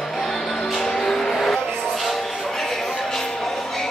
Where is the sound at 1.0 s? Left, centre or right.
Centre.